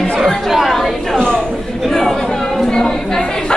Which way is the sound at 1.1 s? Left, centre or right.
Centre.